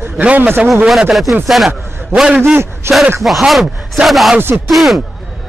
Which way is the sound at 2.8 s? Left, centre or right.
Right.